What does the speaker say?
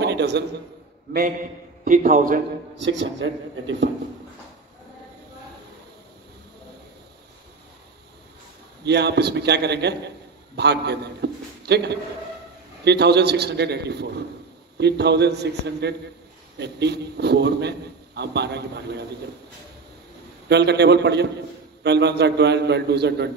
Many dozen make 3685? ये आप इसमें क्या करेंगे, भाग दे देंगे, ठीक है। 3684, 3684 में आप 12 की भाग लगा दीजिए। 12 का टेबल पढ़िए, 12 1 12, 12 2 20।